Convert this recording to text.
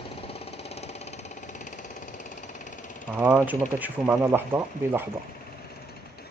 ها أنتم كتشوفوا معنا لحظة بلحظة.